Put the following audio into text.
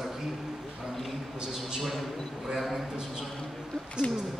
Aquí. Para mí, pues es un sueño, realmente es un sueño hacer este.